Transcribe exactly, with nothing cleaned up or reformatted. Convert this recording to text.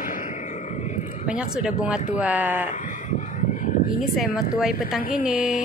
Banyak sudah bunga tua. Ini saya mau tuai petang ini.